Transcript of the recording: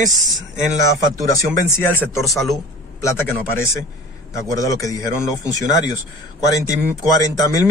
En la facturación vencida del sector salud, plata que no aparece, de acuerdo a lo que dijeron los funcionarios. 40 mil.